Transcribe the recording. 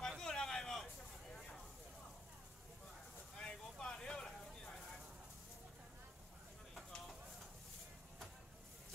排过来无？哎，500了啦。